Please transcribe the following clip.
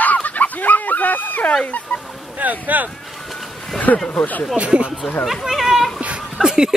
Jesus Christ. Help, help. Oh shit, help.